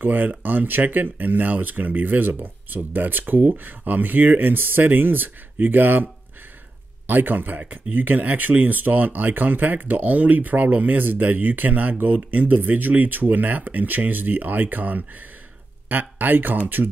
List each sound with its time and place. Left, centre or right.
0.0 s speech: right
7.1 s speech: right